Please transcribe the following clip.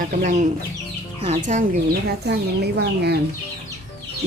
กำลัง หาช่างอยู่นะคะ ช่างยังไม่ว่างงาน